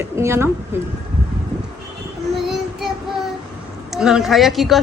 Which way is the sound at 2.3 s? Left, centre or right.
Centre.